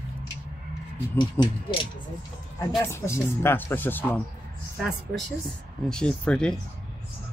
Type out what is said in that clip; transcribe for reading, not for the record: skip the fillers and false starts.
Yeah, and that's Precious. That's Precious mom. That's Precious. And she's pretty.